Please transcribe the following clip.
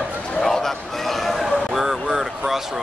All that love. We're at a crossroads.